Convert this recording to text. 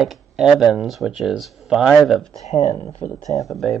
Mike Evans, which is 5 of 10 for the Tampa Bay